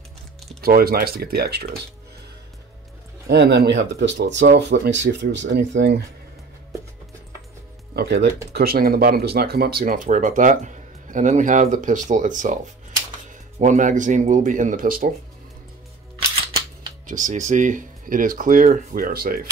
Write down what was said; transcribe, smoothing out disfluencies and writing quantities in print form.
It's always nice to get the extras. And then we have the pistol itself. Let me see if there's anything. Okay, the cushioning on the bottom does not come up, so you don't have to worry about that. And then we have the pistol itself. One magazine will be in the pistol. Just so you see, it is clear, we are safe.